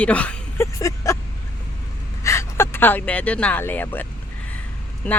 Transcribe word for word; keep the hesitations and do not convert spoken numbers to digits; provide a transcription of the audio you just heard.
พี่น้อง ตากแดดจนหน้าแลเบิด หน้า